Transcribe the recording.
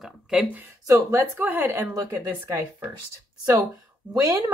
Okay, so let's go ahead and look at this guy first. So when